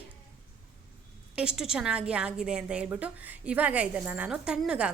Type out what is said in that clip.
ಎಷ್ಟು ಚೆನ್ನಾಗಿ ಆಗಿದೆ ಅಂತ ಹೇಳ್ಬಿಟ್ಟು. ಇವಾಗ ಇದನ್ನು ನಾನು ತಣ್ಣಗಾಗ.